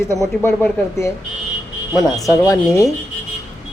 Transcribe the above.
तर मोठी बडबड करते. म्हणा सर्वांनी.